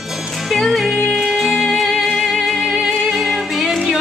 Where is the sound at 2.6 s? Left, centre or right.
Centre.